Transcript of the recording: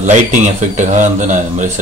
Lighting எஃபெக்ட்டுக்காக வந்து நான் இந்த மாதிரி.